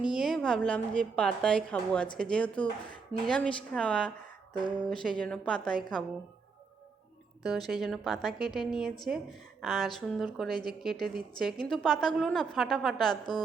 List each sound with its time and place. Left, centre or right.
0.0 s a woman's voice: centre
4.5 s a sound: centre
4.9 s a woman's voice: centre
7.4 s a woman's voice: centre